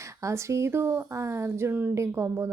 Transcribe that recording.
Sreethu അർജുന്റെയും combo.